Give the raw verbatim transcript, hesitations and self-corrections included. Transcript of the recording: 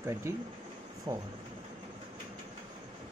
twenty-four.